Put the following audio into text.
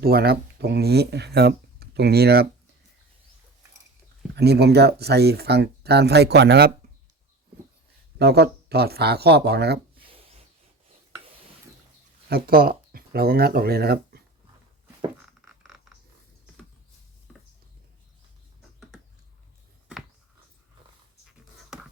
ตัวนะครับ ตรงนี้นะครับ ตรงนี้นะครับ อันนี้ผมจะใส่ฝั่งจานไฟก่อนนะครับ เราก็ถอดฝาครอบออกนะครับ แล้วก็เราก็งัดออกเลยนะครับ